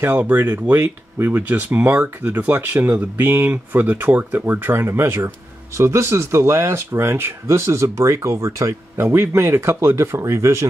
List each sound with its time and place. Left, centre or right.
0.0 s speech: right